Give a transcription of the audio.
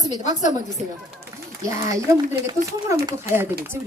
박수 한번 주세요. 야, 이런 분들에게 또 선물 한번 또 가야 되겠지.